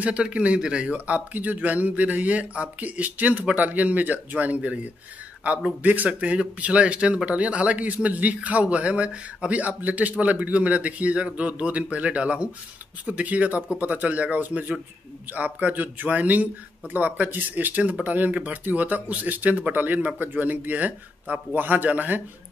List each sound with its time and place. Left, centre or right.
0.0 s a man's voice: right
0.9 s a man's voice: right